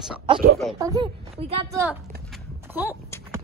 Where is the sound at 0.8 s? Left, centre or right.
Centre.